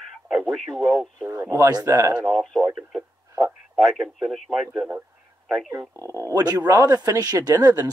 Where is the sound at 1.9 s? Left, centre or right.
Right.